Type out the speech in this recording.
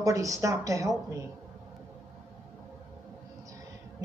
Nobody stopped to help me.